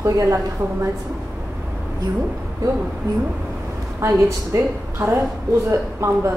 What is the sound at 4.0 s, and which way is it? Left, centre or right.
A woman's voice, right.